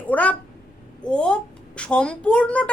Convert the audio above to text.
ও সম্পূর্ণটা।